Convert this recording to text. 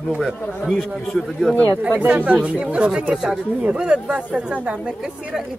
Новые книжки, все это дело. Нет, там очень долго подождите. Немножко не так. Было два стационарных кассира и